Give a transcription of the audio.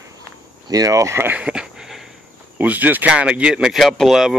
You know, was just kind of getting a couple of